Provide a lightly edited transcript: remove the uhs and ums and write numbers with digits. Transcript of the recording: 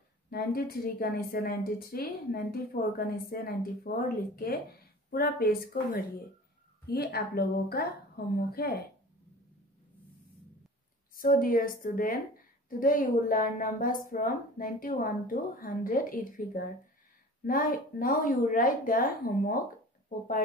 93 का नीचे 93, 94 का नीचे 94 लिख के पूरा पेज को भरिए। ये आप लोगों का होमवर्क है। So dear student, today you will learn numbers from 91 to 100 in figure. Now you write the homework properly.